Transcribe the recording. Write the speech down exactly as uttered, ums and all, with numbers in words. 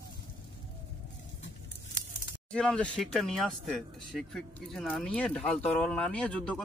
ছিলাম যে শিখটা নিয়ে আসতে, শিখ ফিক কিছু না নিয়ে, ঢাল তরোয়াল না নিয়ে যুদ্ধ।